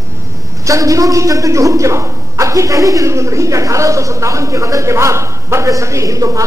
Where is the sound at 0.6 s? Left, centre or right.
Right.